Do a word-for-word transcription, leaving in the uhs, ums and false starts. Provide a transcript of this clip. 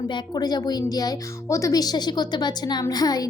Back করে যাব ইন্ডিয়ায়। ও তো বিশ্বাসই করতে পারছে না আমরা।